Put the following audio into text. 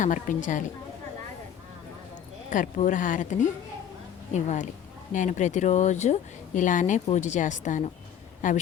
సమర్పించాలి. కర్పూర హారతిని ఇవ్వాలి. నేను ప్రతిరోజు ఇలానే పూజ చేస్తాను.